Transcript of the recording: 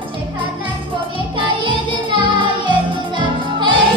Pociecha dla człowieka jedyna, jedyna. Hej!